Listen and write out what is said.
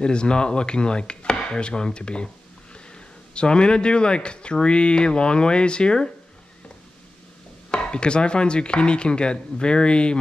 It is not looking like there's going to be. So I'm gonna do like 3 long ways here because I find zucchini can get very